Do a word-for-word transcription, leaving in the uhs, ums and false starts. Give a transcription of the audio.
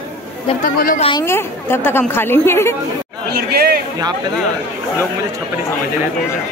जब तक वो लोग आएंगे तब तक हम खा लेंगे। यहाँ पे ना लोग मुझे छपरी समझ रहे हैं।